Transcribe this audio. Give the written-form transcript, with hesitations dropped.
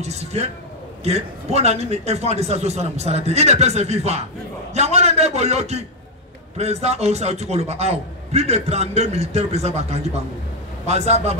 Justifie ke mpo na nini FARDC azosala mosala te. UDPS viva! Yango wana nde boyoki président oyo auti koloba awa, plus de 32 militaires mpenza bakangi bango, baza.